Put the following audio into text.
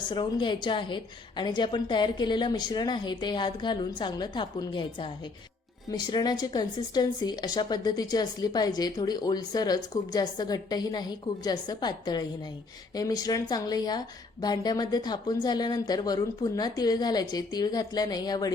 पसरवून घ्यायच्या आहेत आणि जे आपण तयार केलेलं मिश्रण आहे ते ह्यात घालून चांगलं थापून घ्यायचं आहे. मिश्रणाची कन्सिस्टन्सी अशा पद्धतीची असली पाहिजे, थोडी ओलसरच, खूप जास्त घट्टही नाही, खूप जास्त पातळही नाही. हे मिश्रण चांगलं ह्या भांड्यामध्ये थापून झाल्यानंतर वरून पुन्हा तीळ घालायचे. तीळ घातल्याने या वडी